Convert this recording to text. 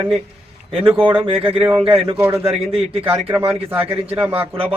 ఎన్నుకోవడం ఏకగ్రీవంగా ఎన్నుకోవడం జరిగింది. ఇట్టి కార్యక్రమానికి సహకరించిన మా కుల.